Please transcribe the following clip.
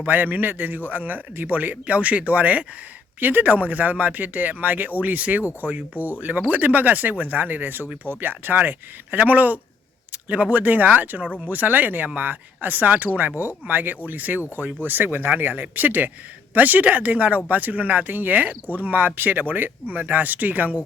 ဘိုင်ယန်မြူနစ်အသင်းကြီးကိုဒီပေါ်လေးပြောင်းရွှေ့သွားတယ်။ပြင်သစ်တောင်ပံကစားသမားဖြစ်တဲ့မိုက်ကယ်အိုလီဆေးကိုခေါ်ယူဖို့လီဗာပူးအသင်းဘက်ကစိတ်ဝင်စားနေတယ်ဆိုပြီးဖော်ပြထားတယ်။ဒါကြောင့်မလို့လီဗာပူးအသင်းကကျွန်တော်တို့မိုဆာလာရဲ့နေရာမှာအစားထိုးနိုင်ဖို့မိုက်ကယ်အိုလီဆေးကိုခေါ်ယူဖို့စိတ်ဝင်စားနေရလဲဖြစ်တယ်။ဘက်ရှိတဲ့အသင်းကတော့ဘာစီလိုနာအသင်းရဲ့ဂိုးသမားဖြစ်တယ်ပေါ့လေ။ဒါစတီကန်ကို